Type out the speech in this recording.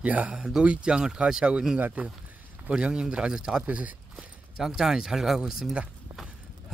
야, 노익장을 가시하고 있는 것 같아요. 우리 형님들 아주 앞에서 짱짱하게 잘 가고 있습니다.